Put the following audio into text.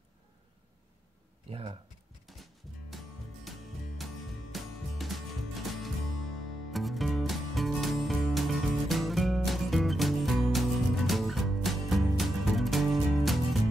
Yeah.